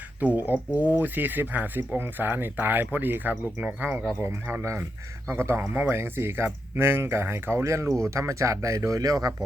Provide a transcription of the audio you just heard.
ตู้อบอู้40-50 องศานี่ตายพอดีครับลูกนกเฮาครับผมเฮานั่นเฮาก็ต้องเอามาไว้จังซี่ครับหนึ่งก็ให้เขาเรียนรู้ธรรมชาติได้โดยเร็วครับผม